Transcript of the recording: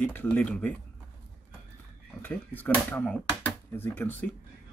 It a little bit. Okay, it's gonna come out, as you can see.